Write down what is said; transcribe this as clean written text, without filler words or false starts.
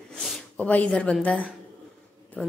ओ भाई इधर बंदा है। तो।